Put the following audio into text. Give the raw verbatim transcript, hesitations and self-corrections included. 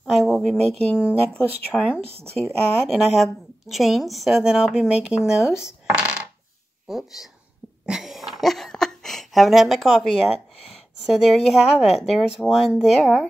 I will be making necklace charms to add, and I have chains, so then I'll be making those. Whoops. Haven't had my coffee yet. So there you have it. There's one there.